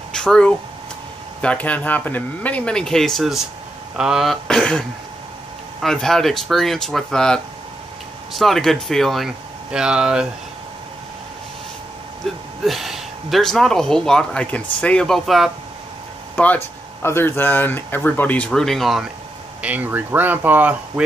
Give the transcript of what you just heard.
True. That can happen in many, many cases. I've had experience with that. It's not a good feeling. There's not a whole lot I can say about that, but other than everybody's rooting on Angry Grandpa,